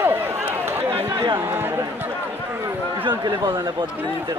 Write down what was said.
Ci sono anche le foto nelle foto dell'Inter.